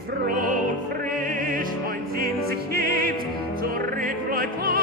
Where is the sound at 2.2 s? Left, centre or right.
Right.